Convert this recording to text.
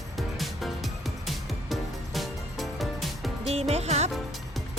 ดีไหมครับ?